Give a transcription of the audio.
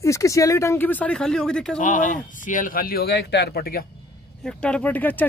इसकी सीएल की टंकी भी सारी खाली होगी, देखिए सोनू भाई। हाँ, सीएल खाली हो गया, एक टायर पट गया। एक टायर पट गया। अच्छा।